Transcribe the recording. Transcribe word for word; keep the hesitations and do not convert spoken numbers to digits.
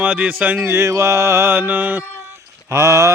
आदि संजीवान हा.